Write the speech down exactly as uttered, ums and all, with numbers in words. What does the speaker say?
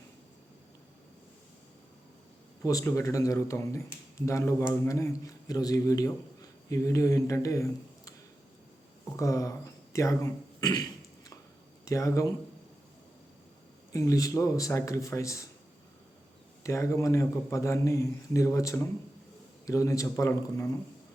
పోస్టులు పెట్టడం జరుగుతూ ఉంది. దానిలో భాగంగానే ఈరోజు ఈ వీడియో. ఈ వీడియో ఏంటంటే ఒక త్యాగం. త్యాగం ఇంగ్లీష్లో సాక్రిఫైస్. త్యాగం అనే ఒక పదాన్ని నిర్వచనం ఈరోజు నేను చెప్పాలనుకున్నాను.